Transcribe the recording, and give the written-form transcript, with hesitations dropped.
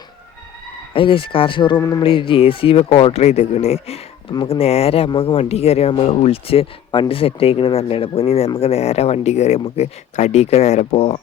അത് guys, car showroom നമ്മൾ ഈ JCB ഒക്കെ ഓർഡർ ചെയ്തേക്കണ്. അപ്പം നമുക്ക് നേരെ നമുക്ക് വണ്ടി കയറി നമ്മൾ വിളിച്ച് വണ്ടി സെറ്റ് ആയിക്കണെന്ന് പറഞ്ഞാണ്. അപ്പോൾ ഇനി നമുക്ക് നേരെ വണ്ടി കയറി നമുക്ക് കടിയൊക്കെ നേരെ പോവാം.